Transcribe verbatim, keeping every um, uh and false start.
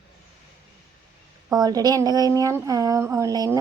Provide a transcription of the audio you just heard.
അപ്പോൾ ഓൾറെഡി എന്റെ കയ്യിൽ നിന്ന് ഞാൻ ഓൺലൈനിൽ നിന്ന്.